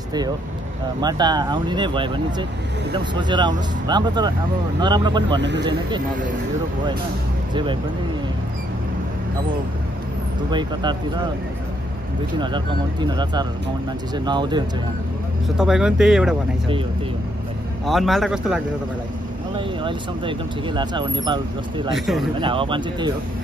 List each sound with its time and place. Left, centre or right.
1.0 s speech: centre
5.4 s speech: right
10.5 s speech: centre
12.4 s speech: centre
15.4 s speech: centre
17.8 s speech: centre
19.5 s speech: centre
21.9 s speech: centre
22.4 s speech: centre